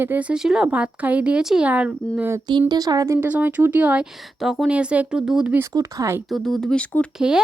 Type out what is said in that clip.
খেতে এসেছিলো, ভাত খাইয়ে দিয়েছি। আর 3টে 3:30-র সময় ছুটি হয়, তখন এসে একটু দুধ বিস্কুট খাই। তো দুধ বিস্কুট খেয়ে।